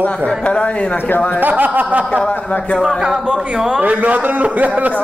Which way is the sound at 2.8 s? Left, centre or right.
Centre.